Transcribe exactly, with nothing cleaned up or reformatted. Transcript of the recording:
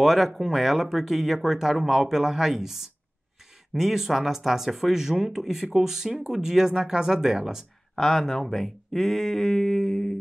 Com ela porque iria cortar o mal pela raiz. Nisso, a Anastácia foi junto e ficou cinco dias na casa delas. Ah, não, bem. E...